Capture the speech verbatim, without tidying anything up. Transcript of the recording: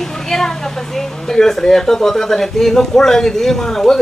ಹುಡುಗಿಯರ ಹಂಗಪ್ಪಾಜಿ. ಇಳಿಸಲಿ, ಎಷ್ಟೊತ್ತು ಹೊತ್ಕೊಂತ ನಿಂತಿ, ಇನ್ನೂ ಕುಳ್ಳಾಗಿದಿ ಮಾನ ಹೋಗಿ.